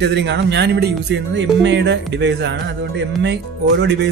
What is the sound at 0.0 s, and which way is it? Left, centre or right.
Speech, right.